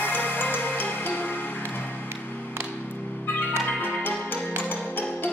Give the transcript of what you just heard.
(no speech)